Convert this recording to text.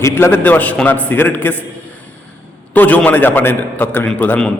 হিটলারের দেওয়া সোনার সিগারেট কেস তোজো মানে জাপানের তৎকালীন প্রধানমন্ত্রী।